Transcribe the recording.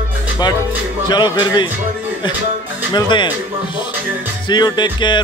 But चलो फिर भी मिलते हैं। See you, take care.